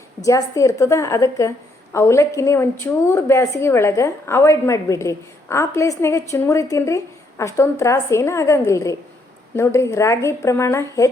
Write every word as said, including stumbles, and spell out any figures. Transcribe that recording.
ಜಾಸ್ತಿ ಇರ್ತದ. ಅದಕ್ಕೆ ಅವಲಕ್ಕಿನೇ ಒಂಚೂರು ಬ್ಯಾಸಿಗೆ ಒಳಗೆ ಅವಾಯ್ಡ್ ಮಾಡಿಬಿಡ್ರಿ. ಆ ಪ್ಲೇಸ್ನಾಗ ಚುನ್ಮುರಿ ತಿನ್ರಿ, ಅಷ್ಟೊಂದು ತ್ರಾಸ ಏನೂ ಆಗಂಗಿಲ್ಲ ರೀ. ನೋಡ್ರಿ, ರಾಗಿ ಪ್ರಮಾಣ ಹೆಚ್ಚು.